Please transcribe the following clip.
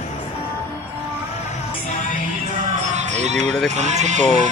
ଏଇଠି ଗୋଟେ ଦେଖନ୍ତୁ ଛୋଟ।